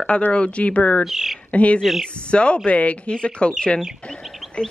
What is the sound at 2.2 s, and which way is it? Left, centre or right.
Speech, left.